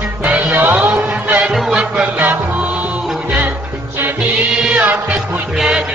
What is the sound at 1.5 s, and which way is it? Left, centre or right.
Music, centre.